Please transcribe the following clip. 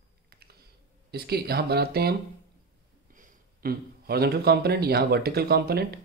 इसके यहाँ बनाते हैं हम हॉरिजॉन्टल कंपोनेंट, यहाँ वर्टिकल कंपोनेंट।